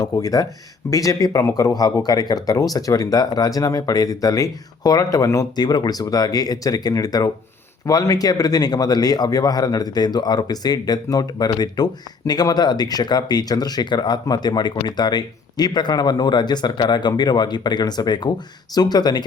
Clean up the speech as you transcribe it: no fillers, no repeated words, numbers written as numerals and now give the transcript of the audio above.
ಕೂಗಿದ ಬಿಜೆಪಿ ಪ್ರಮುಖರು ಹಾಗೂ ಕಾರ್ಯಕರ್ತರು ಸಚಿವರಿಂದ ರಾಜೀನಾಮೆ ಪಡೆಯದಿದ್ದಲ್ಲಿ ಹೋರಾಟವನ್ನು ತೀವ್ರಗೊಳಿಸುವುದಾಗಿ ಎಚ್ಚರಿಕೆ ನೀಡಿದರು. ವಾಲ್ಮೀಕಿ ಅಭಿವೃದ್ಧಿ ನಿಗಮದಲ್ಲಿ ಅವ್ಯವಹಾರ ನಡೆದಿದೆ ಎಂದು ಆರೋಪಿಸಿ ಡೆತ್ ನೋಟ್ ಬರೆದಿಟ್ಟು ನಿಗಮದ ಅಧೀಕ್ಷಕ ಪಿ ಚಂದ್ರಶೇಖರ್ ಆತ್ಮಹತ್ಯೆ ಮಾಡಿಕೊಂಡಿದ್ದಾರೆ. ಈ ಪ್ರಕರಣವನ್ನು ರಾಜ್ಯ ಸರ್ಕಾರ ಗಂಭೀರವಾಗಿ ಪರಿಗಣಿಸಬೇಕು. ಸೂಕ್ತ ತನಿಖೆ.